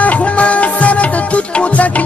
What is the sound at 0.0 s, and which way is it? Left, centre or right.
Music, left.